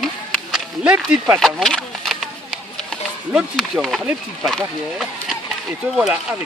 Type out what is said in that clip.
Les petites pattes avant, le petit corps, les petites pattes arrière, et te voilà avec.